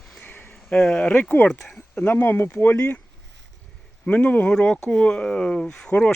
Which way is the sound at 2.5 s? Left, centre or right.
Left.